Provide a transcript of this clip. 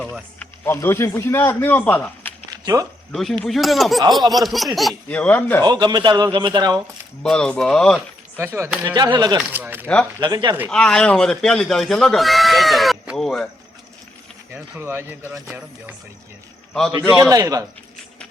આમ ડોશીને પૂછી ના નહીં આમ પાછા? જો. ડોશીને પૂછ્યું ને આમ? આવો, અમારે છોકરી છે. એવું એમ ને? આવો, ગમે તારે આવો, ગમે તારે આવો. બરોબર. કશું વાંધો નહીં. ચાર છે લગન? હે? લગન ચાર છે? આ આયો હવે પહેલી તારીખે લગન. કઈ તારીખે? ઓવે. એનું થોડું આયોજન કરવાનું છે, હેડો બેહું કરી ગયા. હા, તો બીજે કેમ લાગે છે પાછું?